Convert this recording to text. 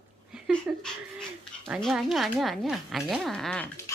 아니야, 아니야, 아니야, 아니야, 아니야.